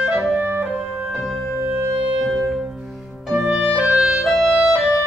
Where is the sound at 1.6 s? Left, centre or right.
Right.